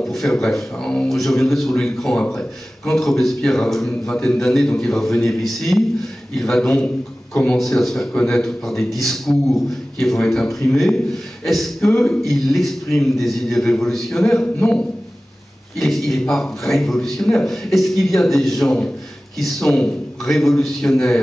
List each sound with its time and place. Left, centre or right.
0.0 s a man's voice: centre